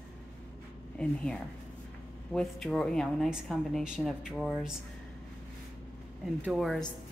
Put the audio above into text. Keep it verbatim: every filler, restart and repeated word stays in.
in here with drawer, you know, a nice combination of drawers and doors.